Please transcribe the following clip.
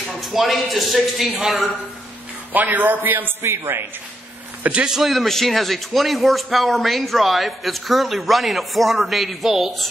From 20 to 1600 on your RPM speed range. Additionally, the machine has a 20 horsepower main drive. It's currently running at 480 volts.